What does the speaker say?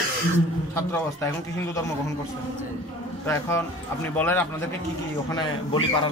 ছাত্র অবস্থা। এখন কি হিন্দু ধর্ম গ্রহণ করছেন? তো এখন আপনি বলেন আপনাদেরকে কি কি ওখানে বলি পাড়া।